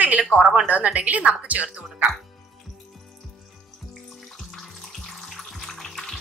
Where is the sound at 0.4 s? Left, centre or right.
Centre.